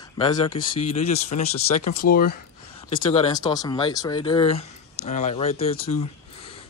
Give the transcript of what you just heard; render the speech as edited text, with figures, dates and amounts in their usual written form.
But as y'all can see, they just finished the second floor. They still got to install some lights right there and like right there too.